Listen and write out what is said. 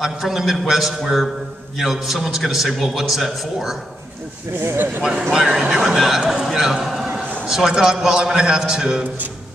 I'm from the Midwest where, you know, someone's going to say, well, what's that for? Why are you doing that? You know. So I thought, well, I'm going to have to